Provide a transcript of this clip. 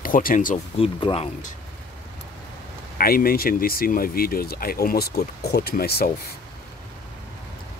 Importance of good ground. I mentioned this in my videos. I almost got caught myself.